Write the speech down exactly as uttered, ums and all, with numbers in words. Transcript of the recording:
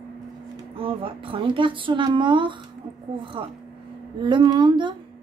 On va prendre une carte sur la mort. On couvre le monde.